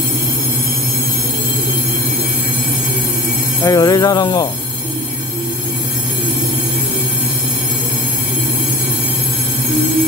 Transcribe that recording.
哎呦，你啥拢哦？